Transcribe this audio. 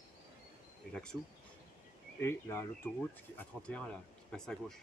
Et Laxou. Et l'autoroute A31 là, qui passe à gauche.